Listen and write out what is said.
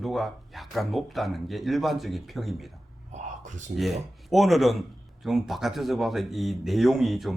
도가 약간 높다는 게 일반적인 평입니다. 아, 그렇습니까? 예. 오늘은 좀 바깥에서 봐서 이 내용이 좀